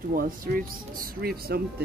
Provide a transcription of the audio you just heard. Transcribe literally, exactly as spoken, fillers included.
One three, three something.